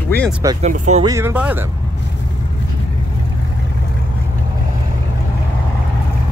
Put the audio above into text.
We inspect them before we even buy them.